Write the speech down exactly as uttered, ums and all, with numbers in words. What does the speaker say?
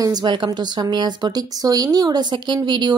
Friends, welcome to Ramya's Boutique. So இன்னியோட second video.